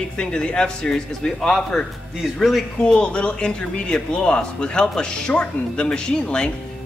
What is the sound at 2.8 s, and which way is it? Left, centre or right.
Speech, centre.